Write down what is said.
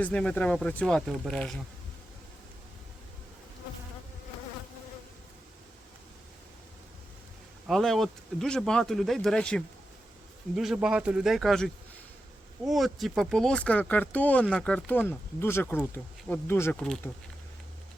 З ними треба працювати обережно. Але от дуже багато людей, до речі, дуже багато людей кажуть, от, типа, полоска картонна, картонна. Дуже круто. От дуже круто.